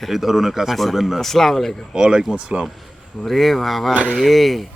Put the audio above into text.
এই ধরনের কাজ করবেন না। আসসালামু আলাইকুম। ওয়ালাইকুম আসসালাম। ওরে বাবা রে।